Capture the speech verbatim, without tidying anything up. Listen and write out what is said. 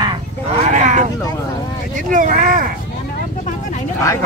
Chín luôn rồi. Chín luôn ha. Phải.